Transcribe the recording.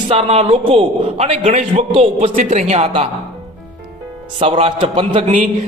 વિસ્તારના લોકો અને ગણેશ ભક્તો ઉપસ્થિત રહ્યા હતા. સૌરાષ્ટ્ર પંથકની.